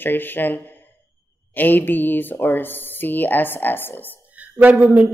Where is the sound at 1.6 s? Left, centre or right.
Left.